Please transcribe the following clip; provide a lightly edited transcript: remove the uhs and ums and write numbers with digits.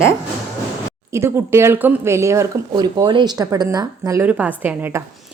ഇത് കുട്ടികൾക്കും വലിയവർക്കും ഒരുപോലെ ഇഷ്ടപ്പെടുന്ന നല്ലൊരു പാസ്തയാണ് കേട്ടോ.